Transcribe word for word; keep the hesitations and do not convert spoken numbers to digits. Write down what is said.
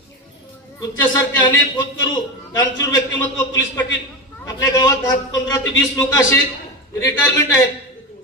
तुमच्यासारखे अनेक होतकरू दानशूर व्यक्तिमत्व पोलीस पाटील आपल्या गावात दहा पंधरा ते वीस लोक असे रिटायरमेंट आहेत.